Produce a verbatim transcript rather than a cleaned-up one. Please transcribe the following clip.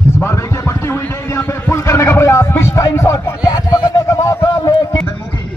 इस बार देखिए, पटकी हुई गेंद, यहाँ पे पुल करने का प्रयास, miss time shot, catch पकड़ने का मौका, लेकिन मुखी।